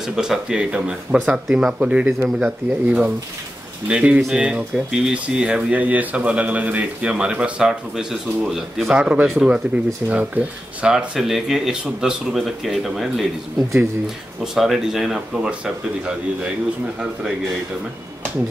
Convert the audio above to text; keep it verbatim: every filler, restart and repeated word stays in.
जैसे बरसाती आइटम है, बरसाती में आपको लेडीज में मिल जाती है। एवं लेडीज में पीवीसी है भैया, ये सब अलग अलग रेट की हमारे पास साठ रुपए से शुरू हो जाती है। साठ रुपए शुरू हो जाती है पीवीसी में। ओके, साठ से लेके एक सौ दस रुपए तक की आइटम है लेडीज में। जी जी। वो सारे डिजाइन आपको व्हाट्सएप पे दिखा दिए जाएंगे, उसमें हर तरह की आइटम है।